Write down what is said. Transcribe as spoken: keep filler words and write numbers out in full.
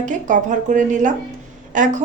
Cover করে নিলাম। এখন।